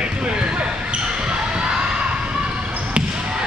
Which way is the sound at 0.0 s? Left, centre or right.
Right.